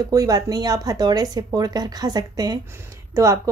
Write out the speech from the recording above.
तो कोई बात नहीं, आप हथौड़े से फोड़ कर खा सकते हैं, तो आपको।